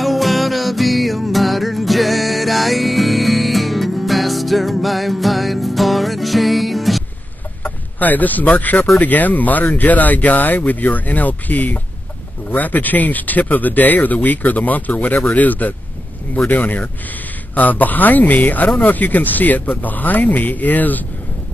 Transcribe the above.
I wanna be a modern Jedi, master my mind for a change. Hi, this is Mark Shepard again, Modern Jedi Guy, with your NLP rapid change tip of the day or the week or the month or whatever it is that we're doing here. Behind me, I don't know if you can see it, but behind me is